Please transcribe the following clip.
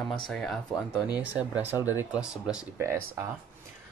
Nama saya Alvo Antoni, saya berasal dari kelas 11 IPS A.